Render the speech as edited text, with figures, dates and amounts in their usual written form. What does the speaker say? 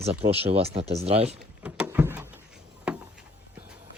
Запрошую вас на тест-драйв.